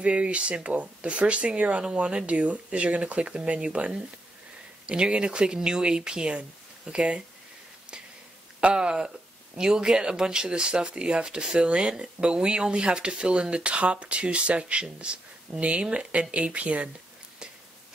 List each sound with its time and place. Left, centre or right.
0.0 s speech: right
8.5 s speech: centre